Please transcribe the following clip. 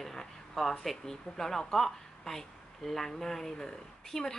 นะคะพอเสร็จนี้ปุ๊บแล้วเราก็ไปล้างหน้าได้เลย ที่มาท